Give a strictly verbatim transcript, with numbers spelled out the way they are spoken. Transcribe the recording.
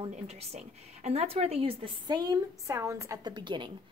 Interesting. And that's where they use the same sounds at the beginning.